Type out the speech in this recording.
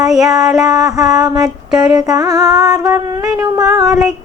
അയാളാഹ മറ്റൊരു കാർവർണ്ണനുമാലയ്ക്കു.